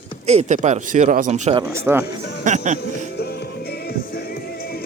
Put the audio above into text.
І тепер всі разом ще раз, так?